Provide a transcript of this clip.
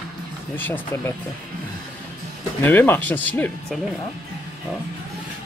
Nu känns det bättre. Nu är matchen slut, eller hur? Ja. Ja.